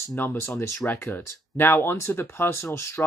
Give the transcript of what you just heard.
Numbers on this record. Now onto the personal struggle.